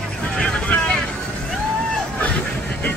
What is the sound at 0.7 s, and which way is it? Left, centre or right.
Boat, left.